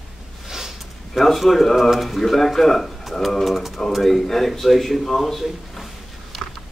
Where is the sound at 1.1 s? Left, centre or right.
Centre.